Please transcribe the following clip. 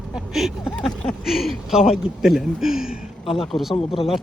Kafa gitti lan. Allah korusun ama buralar.